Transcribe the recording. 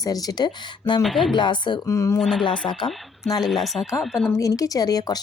അനുസരിച്ചിട്ട് നമുക്ക് glass 3 glass ആക്കാം, 4 ഗ്ലാസ് ആക്കാം. അപ്പം എനിക്ക് ചെറിയ കുറച്ച്.